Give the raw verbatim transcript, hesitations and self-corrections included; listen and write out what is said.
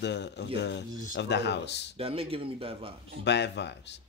The of Yeah, the of the house. That man giving me bad vibes. Bad vibes.